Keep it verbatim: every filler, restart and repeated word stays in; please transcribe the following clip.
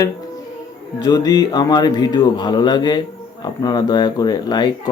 যদি আমার ভিডিও ভালো লাগে, আপনারা দয়া করে লাইক।